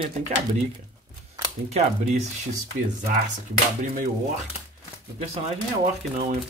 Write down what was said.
Tem que abrir, cara. Tem que abrir esse XPzaço aqui. Vou abrir meio orc. Meu personagem não é orc não, hein?